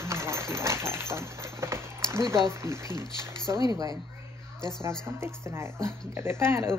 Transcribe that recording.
I don't like key lime pie, so we both eat peach. So anyway, that's what I was gonna fix tonight. Got that pie in the oven.